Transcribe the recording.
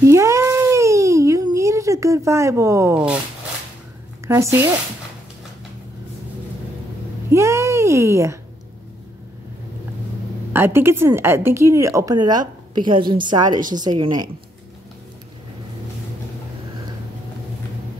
Yay! You needed a good Bible. Can I see it? Yay! I think you need to open it up because inside it should say your name.